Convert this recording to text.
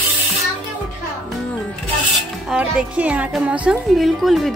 और देखिए यहाँ का मौसम बिल्कुल भी।